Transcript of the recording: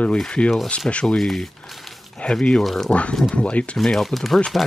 Feel especially heavy or light to me. I'll put the first pack.